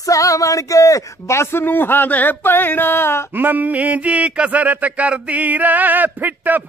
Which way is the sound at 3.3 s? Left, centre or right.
Right.